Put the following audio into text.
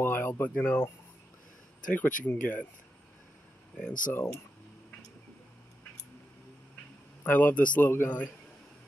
Wild, but you know, take what you can get. And so, I love this little guy.